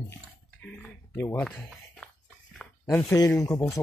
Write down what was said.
Jó, hát nem félünk a.